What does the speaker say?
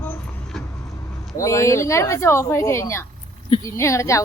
മേലുങ്ങാനും വെച്ച് ഓഫായി കഴിഞ്ഞാ പിന്നെ ഞങ്ങളുടെ.